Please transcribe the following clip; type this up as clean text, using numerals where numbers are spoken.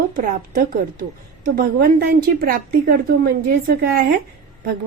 प्राप्त करतो. तो भगवंतांची प्राप्ती करतो म्हणजेच काय आहे?